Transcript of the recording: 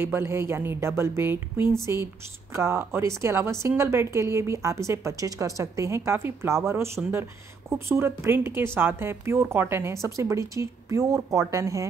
है, यानी double bed, queen size का, और इसके अलावा सिंगल बेड के लिए भी आप इसे परचेज कर सकते हैं। काफ़ी फ्लावर और सुंदर खूबसूरत प्रिंट के साथ है, प्योर कॉटन है। सबसे बड़ी चीज़ प्योर कॉटन है।